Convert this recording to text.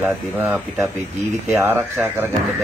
තියෙනවා. අපිට අපේ ජීවිතය ආරක්ෂා කරගන්න.